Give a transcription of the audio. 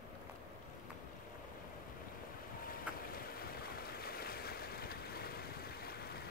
(no speech)